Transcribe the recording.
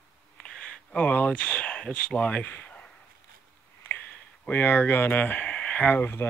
Oh well, it's life. We are gonna have the